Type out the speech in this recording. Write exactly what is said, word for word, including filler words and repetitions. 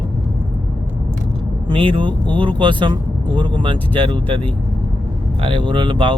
మీరు ఊరు కోసం, ఊరుకు మంచి జరుగుతుంది, అరే ఊరోళ్ళు బాగు.